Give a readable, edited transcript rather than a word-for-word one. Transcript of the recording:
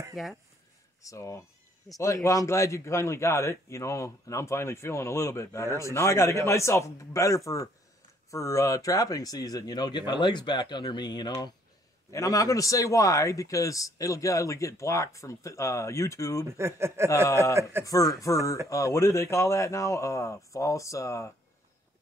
Yeah. So, but, well, I'm glad you finally got it, you know, and I'm finally feeling a little bit better. So now I got to get myself better for trapping season, you know, get my legs back under me, you know. And I'm not going to say why, because it'll get blocked from YouTube for what do they call that now? False.